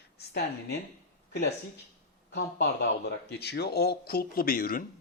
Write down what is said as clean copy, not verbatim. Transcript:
Stanley'nin klasik kamp bardağı olarak geçiyor. O kulplu bir ürün.